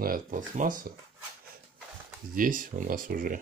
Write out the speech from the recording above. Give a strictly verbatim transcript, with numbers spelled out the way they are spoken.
От пластмассы. Здесь у нас уже.